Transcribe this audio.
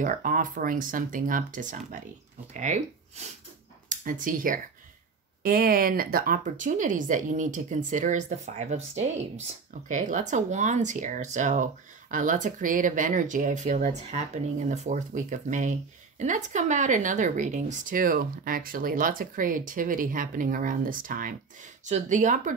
You're offering something up to somebody, okay? Let's see here. In the opportunities that you need to consider is the Five of Staves, okay? Lots of wands here. So lots of creative energy, I feel, that's happening in the fourth week of May. And that's come out in other readings too, actually. Lots of creativity happening around this time. So the opportunity